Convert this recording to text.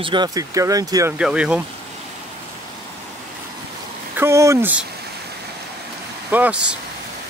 Just going to have to get around here and get away home. Cones! Bus!